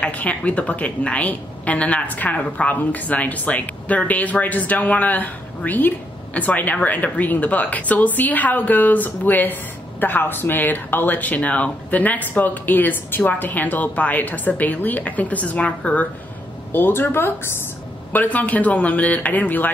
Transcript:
I can't read the book at night, and then that's kind of a problem because then I just like, there are days where I just don't want to read, and so I never end up reading the book. So we'll see how it goes with The Housemaid. I'll let you know. The next book is Too Hot to Handle by Tessa Bailey. I think this is one of her older books, but it's on Kindle Unlimited. I didn't realize